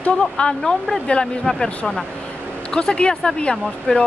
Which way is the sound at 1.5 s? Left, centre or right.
Centre.